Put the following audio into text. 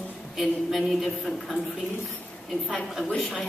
in many different countries. In fact, I wish I